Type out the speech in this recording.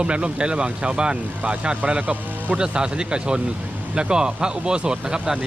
วมแรงร่วมใจระหว่างชาวบ้านป่าชาติไปแล้วก็พุทธศาสนิกชน แล้วก็พระอุโบสถนะครับด้านนี้